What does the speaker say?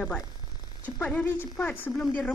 Cepat Harry, cepat sebelum dia.